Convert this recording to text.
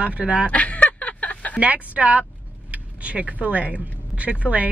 After that. Next stop, Chick-fil-A. Chick-fil-A.